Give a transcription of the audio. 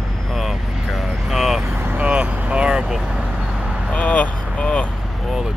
Oh my God. Oh, horrible. Oh, all the